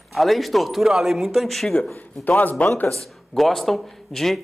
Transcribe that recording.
A lei de tortura é uma lei muito antiga, então as bancas gostam de